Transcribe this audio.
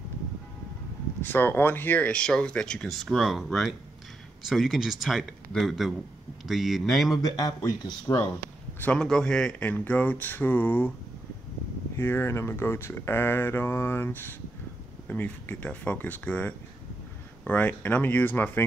So on here, it shows that you can scroll, right? So you can just type the name of the app, or you can scroll. So I'm gonna go ahead and go to here, and I'm gonna go to add-ons. Let me get that focus good. All right, and I'm gonna use my finger.